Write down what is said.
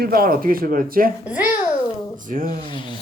출발 어떻게 출발했지? Zoo. Zoo.